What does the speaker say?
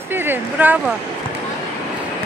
Aferin, bravo.